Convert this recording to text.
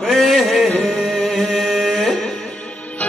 हे।